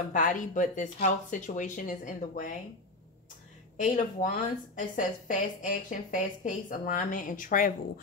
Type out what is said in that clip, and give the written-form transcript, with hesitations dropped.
Somebody, but this health situation is in the way. Eight of Wands, it says fast action, fast pace, alignment, and travel.